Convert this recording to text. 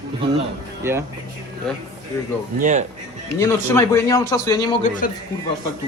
Yeah. Here you go. Nie. Nie no, trzymaj, bo ja nie mam czasu, ja nie mogę przed, kurwa, aż tak.